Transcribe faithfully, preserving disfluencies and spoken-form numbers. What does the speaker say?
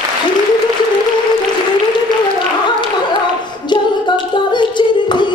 Ya le cantaré.